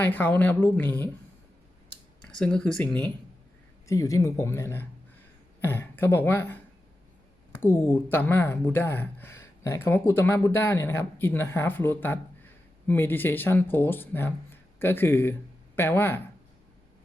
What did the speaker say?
เขานะครับรูปนี้ ซึ่งก็คือสิ่งนี้ ที่อยู่ที่มือผมเนี่ยนะ เขาบอกว่า กูตามาบูดา นะคำว่ากูตามาบูดาเนี่ยนะครับ in a half lotus meditation pose นะครับ ก็คือแปลว่า